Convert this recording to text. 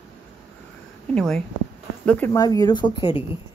Anyway, look at my beautiful kitty.